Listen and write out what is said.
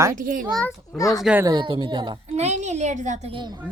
रोज घ्यायला येतो मी त्याला. नाही नाही, लेट जातो घ्यायला.